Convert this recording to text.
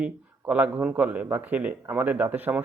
কলা গ্রহণ করলে বা খেলে আমাদের দাঁতের সমস্যা।